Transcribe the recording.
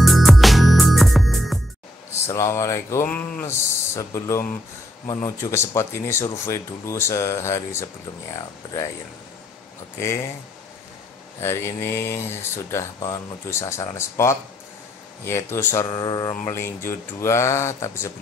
Assalamualaikum. Sebelum menuju ke spot ini survei dulu sehari sebelumnya, Brian. Oke, hari ini sudah menuju sasaran spot, yaitu Sor Melinjo 2. Tapi sebelum